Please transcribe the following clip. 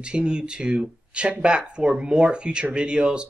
Continue to check back for more future videos.